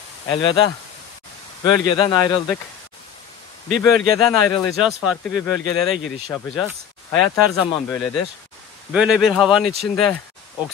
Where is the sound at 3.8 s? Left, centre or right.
Centre.